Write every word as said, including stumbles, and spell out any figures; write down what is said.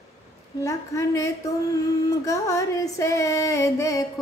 लखन तुम गौर से देखो।